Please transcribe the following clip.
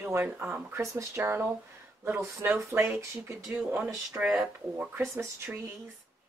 Doing Christmas journal, little snowflakes you could do on a strip, or Christmas trees.